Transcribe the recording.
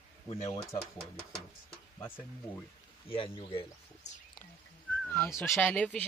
Kune waterfall futhi. Mase nibuya iyanyukela futhi. Hayi, soshaya le.